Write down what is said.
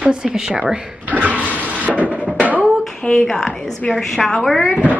Let's take a shower. Okay guys, we are showered.